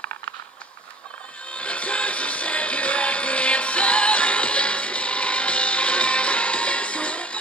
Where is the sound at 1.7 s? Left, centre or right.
Left.